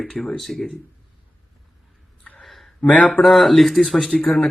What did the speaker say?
بیٹھے ہوئے سیگے جی۔ میں اپنا لکھتی سپشٹیکرن۔